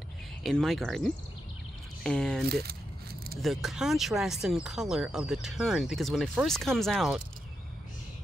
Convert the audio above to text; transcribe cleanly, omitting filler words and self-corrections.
In my garden, and the contrast in color of the turn, because when it first comes out,